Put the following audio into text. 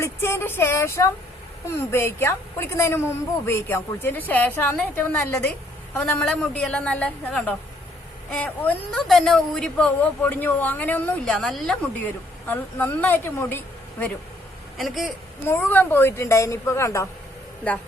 കുളിച്ചതിന് ശേഷം ഉപയോഗിക്കാം, കുളിക്കുന്നതിന് മുമ്പ് ഉപയോഗിക്കാം. കുളിച്ചതിന് ശേഷമാണ് ഏറ്റവും നല്ലത്. അപ്പൊ നമ്മളെ മുടിയെല്ലാം നല്ല കണ്ടോ, ഒന്നും തന്നെ ഊരിപ്പോവോ പൊടിഞ്ഞു പോവോ അങ്ങനെയൊന്നുമില്ല. നല്ല മുടി വരും, നന്നായിട്ട് മുടി വരും. എനിക്ക് മുഴുവൻ പോയിട്ടുണ്ടായിന്, ഇപ്പൊ കണ്ടോ ഇതാ.